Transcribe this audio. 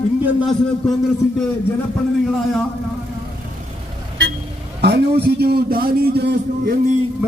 Indian national കോൺഗ്രസിന്റെ ജനപ്രതിനിധികളായ Anu Shiju, Dani Jose എന്നീ.